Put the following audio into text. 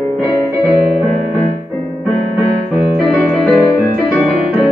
(no speech)